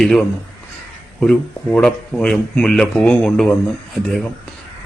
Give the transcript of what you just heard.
വന്നു. ഒരു കൂട മുല്ലപ്പൂവും കൊണ്ടുവന്ന് അദ്ദേഹം.